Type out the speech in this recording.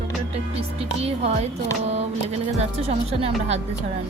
চকলেটটা একটু স্টিকি হয়, তো লেগে লেগে যাচ্ছে, সমস্যা নেই, আমরা হাত দিয়ে ছড়াই।